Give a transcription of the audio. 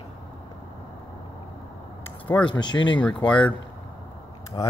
As far as machining required, I